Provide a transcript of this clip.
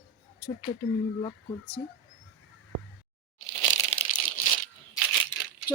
ছোট্ট একটা mini blog করছি।